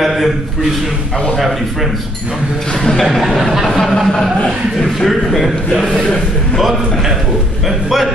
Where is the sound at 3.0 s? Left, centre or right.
Centre.